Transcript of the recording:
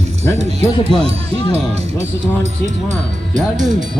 นั่นทศพรสีทอง ทศธรสีทอง จารึก